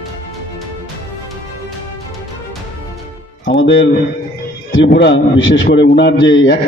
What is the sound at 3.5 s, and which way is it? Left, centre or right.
Speech, left.